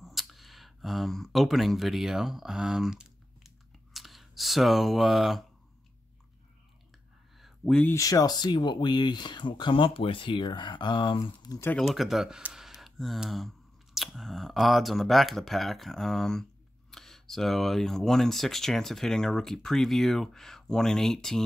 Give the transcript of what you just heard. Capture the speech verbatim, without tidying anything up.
um, opening video. Um, so uh, we shall see what we will come up with here. Um, take a look at the uh, uh, odds on the back of the pack. Um, so uh, you know, one in six chance of hitting a rookie preview, one in eighteen.